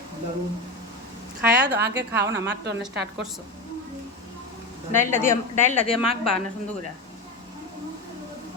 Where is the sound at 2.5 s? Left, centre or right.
Right.